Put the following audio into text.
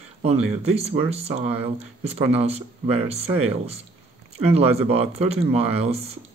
Only this Versailles is pronounced Versailles and lies about 30 miles.